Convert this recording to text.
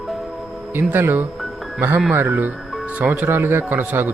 ఇంతలో మహమ్మారులు సంవత్సరాలుగా కొనసాగుతున్నాయి.